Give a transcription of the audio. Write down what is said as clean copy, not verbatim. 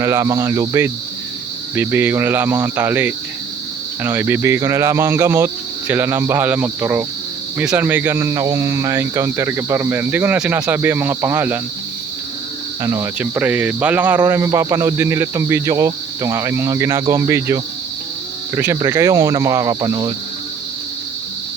Na lamang ang lubid. Bibigay ko na lamang ang tali. Ano, ibibigay ko na lamang ang gamot, sila na ang bahala magturo. Minsan may ganun akong na-encounter ka farmer. Hindi ko na sinasabi ang mga pangalan. Ano, at syempre, balang araw na mapapanood din nila itong video ko, itong aking mga ginagawang video. Pero syempre, kayo ang una makakapanood.